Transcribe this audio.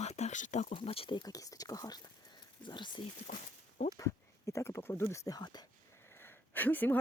Так що так, о, бачите, яка кісточка гарна. Зараз я її таку оп, і так і покладу достигати. Усім.